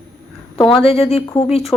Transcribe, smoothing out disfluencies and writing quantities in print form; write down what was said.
তোমাদের যদি খুবই ছোট।